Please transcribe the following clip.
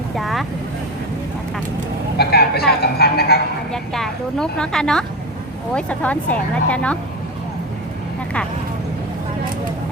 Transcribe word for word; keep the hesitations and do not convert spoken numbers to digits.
จ๋า นะคะ ประกาศประชาสัมพันธ์นะครับ บรรยากาศดูนกเนาะค่ะเนาะโอ้ยสะท้อนแสงนะจ๊ะเนาะ นะคะ